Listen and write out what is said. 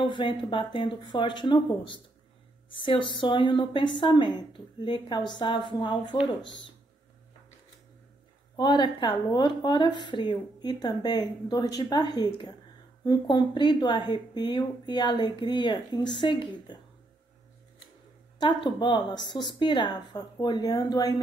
O vento batendo forte no rosto. Seu sonho no pensamento lhe causava um alvoroço. Ora calor, ora frio, e também dor de barriga, um comprido arrepio e alegria em seguida. Tatu Bola suspirava, olhando a